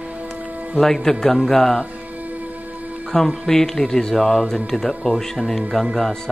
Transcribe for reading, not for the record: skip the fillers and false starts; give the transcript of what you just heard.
Like the Ganga completely dissolves into the ocean in Gangasagar.